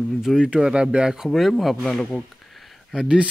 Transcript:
জড়িত এটা বেয়া খবৰেই মই আপোনালোকক দিছোঁ।